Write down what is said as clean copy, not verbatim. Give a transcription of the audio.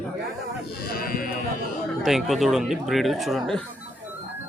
అంటే ఇంకో దూడ ఉంది, బ్రీడ్ చూడండి.